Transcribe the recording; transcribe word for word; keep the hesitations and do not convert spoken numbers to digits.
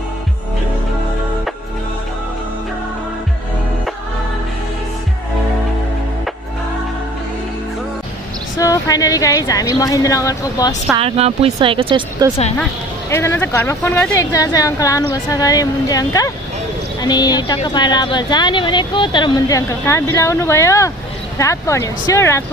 So finally guys हामी महेन्द्रनगरको बस पार्कमा पुगिसकेको छ। यस्तो छ होइन, एकजना चाहिँ घरमा फोन गर्थ्यो, एकजना चाहिँ अङ्कल आउनुपर्छ अरे मुन्जे अङ्कल। अनि टक्क पारेर अब जाने भनेको, तर मुन्जे अङ्कल कहाँ बिलाउनु भयो, रात पर्ने हो, स्योर रात।